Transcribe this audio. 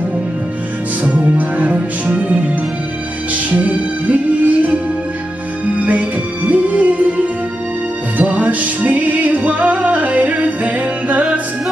So why don't you shape me, make me, wash me whiter than the snow.